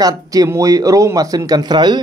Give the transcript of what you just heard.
កាត់ជាមួយរោងម៉ាស៊ីនកិនស្រូវ។